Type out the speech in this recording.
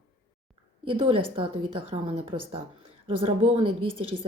І доля статуї та храму непроста. Розграбований 260